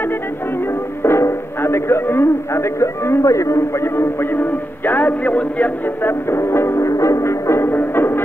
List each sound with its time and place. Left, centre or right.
1.0 s music: left
6.3 s music: left